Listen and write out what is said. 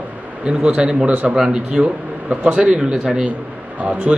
यिनको चाहिँ मोडस अपरान्डी के हो र कसरी यिनीहरूले चाहिँ चोरी।